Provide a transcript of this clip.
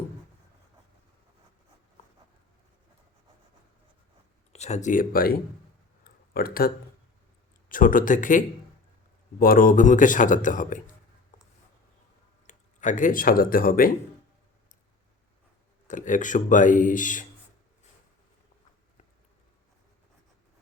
সাজিয়ে পাই, অর্থাৎ ছোট থেকে বড় অভিমুখে সাজাতে হবে, আগে সাজাতে হবে। তাহলে 122।